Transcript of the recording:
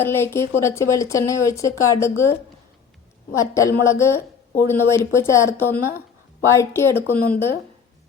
ലേക്ക് കുറച്ച് വെളിച്ചെണ്ണ ഒഴിച്ച് കടുക്, വറ്റൽമുളക്, ഉഴുന്നുപരിപ്പ് ചേർത്തൊന്ന് വഴറ്റിയെടുക്കുന്നുണ്ട്.